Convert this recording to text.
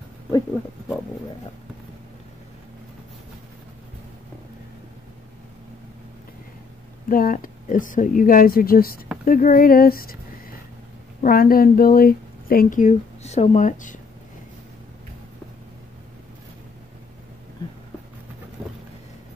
We love bubble wrap. That is so, you guys are just the greatest. Rhonda and Billy, thank you so much.